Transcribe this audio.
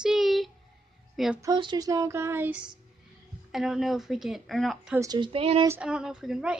See, we have posters now, guys. I don't know if we can, or not posters, banners. I don't know if we can write.